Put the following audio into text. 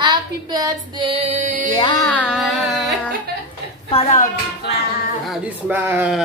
Happy birthday! Yeah. Father of the class. Ah, this man.